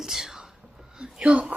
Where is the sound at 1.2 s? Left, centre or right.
Right.